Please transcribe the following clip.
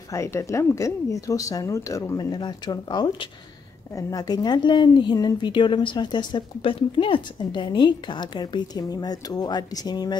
አይደለም፣ ግን የተወሰኑ ጥሩ የምንላቸውን እቃዎች እናገኛለን። ይህንን ቪዲዮ ለመስራት ያሰብኩበት ምክንያት እንደ እኔ ከአገር ቤት የሚመጡ፣ አዲስ የሚመጡ